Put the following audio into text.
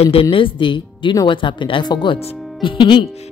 And the next day, do you know what happened? I forgot.